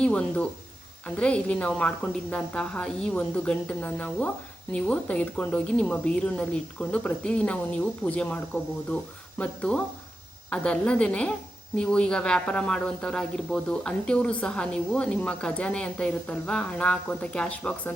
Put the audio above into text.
ಈ ಒಂದು ಅಂದರೆ ಇಲ್ಲಿ ನಾವು ಮಾಡ್ಕೊಂಡಿದ್ದಂತಹ ಈ ಒಂದು ಗಂಟನ್ನು ನೀವು ತೆಗೆದುಕೊಂಡೋಗಿ ನಿಮ್ಮ ಬೀರುನಲ್ಲಿ ಇಟ್ಕೊಂಡು ಪ್ರತಿದಿನವೂ ನೀವು ಪೂಜೆ ಮಾಡ್ಕೋಬಹುದು. ಮತ್ತು ಅದಲ್ಲದೇ ನೀವು ಈಗ ವ್ಯಾಪಾರ ಮಾಡುವಂಥವ್ರಾಗಿರ್ಬೋದು, ಅಂಥವರು ಸಹ ನೀವು ನಿಮ್ಮ ಖಜಾನೆ ಅಂತ ಇರುತ್ತಲ್ವ, ಹಣ ಹಾಕುವಂಥ ಕ್ಯಾಶ್ ಬಾಕ್ಸ್.